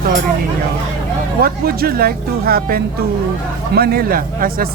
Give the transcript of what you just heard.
Story ninyo. What would you like to happen to Manila as a